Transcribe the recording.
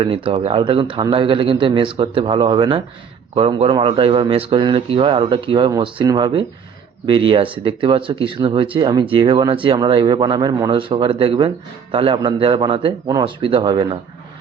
নিতে হবে। আলুটা কিন্তু ঠান্ডা হয়ে গেলে কিন্তু মেশ করতে ভালো হবে না। গরম গরম আলুটা এবার মেশ করে নিলে কী হয়, আলুটা কী হয় মসৃণভাবে বেরিয়ে আসে। দেখতে পাচ্ছ কী সুন্দর হয়েছে। আমি যেভাবে বানাচ্ছি আপনারা এইভাবে বানাবেন, মনোযোগ সহকারে দেখবেন, তাহলে আপনাদের বানাতে কোনো অসুবিধা হবে না।